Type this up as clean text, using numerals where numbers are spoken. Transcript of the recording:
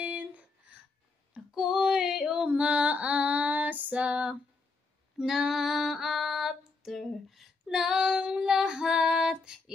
Ako'y umaasa na after ng lahat.